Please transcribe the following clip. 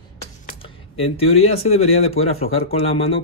En teoría se debería de poder aflojar con la mano,